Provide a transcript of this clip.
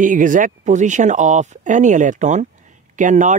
The exact position of any electron cannot